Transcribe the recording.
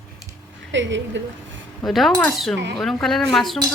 এই যে এগুলো। ওটাও মাশরুম, ওরকম কালারের মাশরুম।